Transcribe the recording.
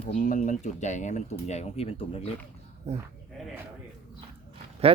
ผมมันจุดใหญ่ไงมันตุ่มใหญ่ของพี่เป็นตุ่มเล็กๆ แพ้